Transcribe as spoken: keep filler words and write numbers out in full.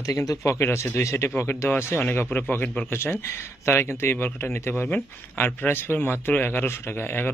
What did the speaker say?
কিন্তু পকেট আছে, দুই সাইডে পকেট দেওয়া আছে। অনেক আপুরে পকেট বোরকা চান, তারা কিন্তু এই বোরকাটা নিতে পারবেন। আর প্রাইস পড়বে মাত্র এগারোশো টাকা। এগারো।